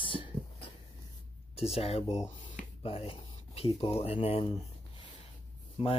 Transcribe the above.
Desirable by people. And then my